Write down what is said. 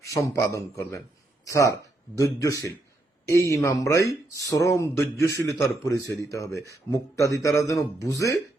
সম্পাদন করবেন। স্যার, ধৈর্যশীল এই ইমামরাই শ্রম ধৈর্যশীলতার পরিচয় দিতে হবে। মুক্তাদি তারা যেন বুঝে।